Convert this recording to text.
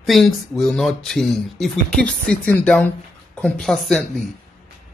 Things will not change if we keep sitting down complacently.